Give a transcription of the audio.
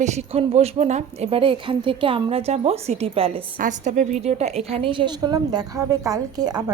বেশিক্ষণ বসবো না, এবারে এখান থেকে আমরা যাব সিটি প্যালেস। আজ তবে ভিডিওটা এখানেই শেষ করলাম, দেখা হবে কালকে আবার।